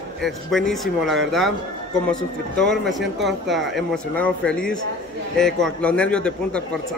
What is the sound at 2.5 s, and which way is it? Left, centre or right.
Speech, centre.